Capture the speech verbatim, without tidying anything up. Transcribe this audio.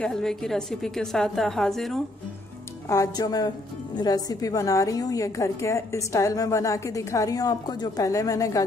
हलवे की रेसिपी के साथ हाजिर हूँ। आज जो मैं रेसिपी बना रही हूँ ये घर के स्टाइल में बना के दिखा रही हूँ आपको। जो पहले मैंने।